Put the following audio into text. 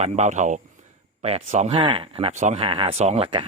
ฝันบ่าวเฒ่า 825 นะครับ 2552 หลักกะ